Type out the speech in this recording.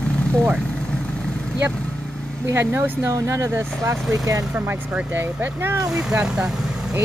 4th. Yep, we had no snow, none of this last weekend for Mike's birthday, but now we've got the